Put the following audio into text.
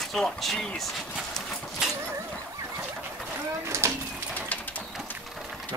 It's all that cheese.